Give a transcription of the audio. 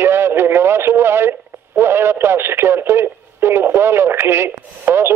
Aad bay munaasib u ahayd, waxayna taasi keentay inuu doolarkii hoos.